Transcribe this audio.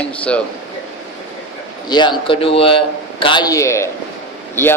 Handsome. Yang kedua, kaya. Yang